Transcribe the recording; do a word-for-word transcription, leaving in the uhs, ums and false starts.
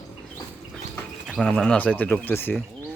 এখন আমরা নার্সারিতে ঢুকতেছি।